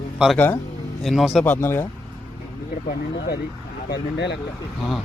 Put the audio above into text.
పరక ఎన్ని వస్తాయి? 14? ఇక్కడ 12 10 12 లెక్క.